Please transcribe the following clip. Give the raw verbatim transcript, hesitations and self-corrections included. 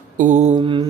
ॐ।